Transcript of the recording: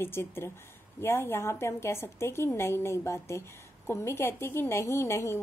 विचित्र, या यहाँ पे हम कह सकते हैं कि नई नई बातें। कुम्मी कहती कि नहीं नहीं,